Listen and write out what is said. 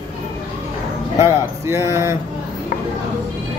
Ragazzi,